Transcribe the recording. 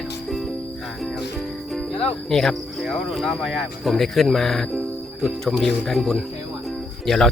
นี่ครับ ผมได้ขึ้นมา จุดชมวิวด้านบน เดี๋ยวเรา